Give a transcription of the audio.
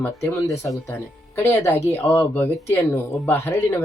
ಮತ್ತೆ ಮುಂದೆ ಸಾಗುತ್ತಾನೆ. ಕಡೆಯದಾಗಿ ಆ ಒಬ್ಬ ವ್ಯಕ್ತಿಯನ್ನು ಒಬ್ಬ ಹರಳಿನ.